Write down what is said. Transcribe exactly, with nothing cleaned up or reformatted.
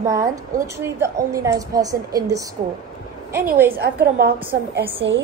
Man, literally the only nice person in this school. Anyways, I've got to mark some essays.